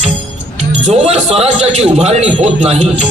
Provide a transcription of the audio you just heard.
जोवर स्वराज्याची उभारणी होत नाही.